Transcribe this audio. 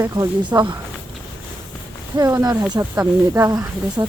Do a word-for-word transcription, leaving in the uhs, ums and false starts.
거기서 퇴원을 하셨답니다. 그래서.